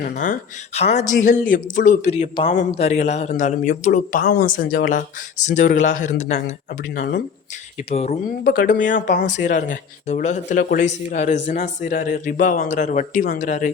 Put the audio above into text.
என்னென்னா, ஹாஜிகள் எவ்வளோ பெரிய பாவம் தாரிகளாக இருந்தாலும், எவ்வளோ பாவம் செஞ்சவர்களாக இருந்துட்டாங்க அப்படின்னாலும், இப்போ ரொம்ப கடுமையாக பாவம் செய்கிறாருங்க. இந்த உலகத்தில் கொலை செய்கிறாரு, ஜினா செய்கிறாரு, ரிபா வாங்குறாரு, வட்டி வாங்குறாரு.